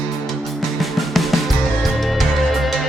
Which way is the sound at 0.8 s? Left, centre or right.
Centre.